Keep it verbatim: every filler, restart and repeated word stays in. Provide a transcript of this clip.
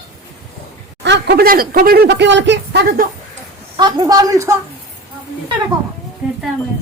ఆ కొబ్బరి కొబ్బరి పక్కి వాళ్ళకి తాటొద్దు. ఆ, నువ్వు బాగా పిలుచుకో. పెడతాంలే.